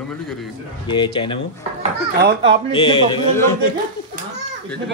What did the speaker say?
ये चाइना मुंह। आपने इतने पॉपुलर लोग देखे?